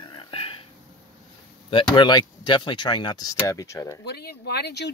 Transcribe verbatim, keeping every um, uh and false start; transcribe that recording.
That we're like definitely trying not to stab each other. What do you? Why did you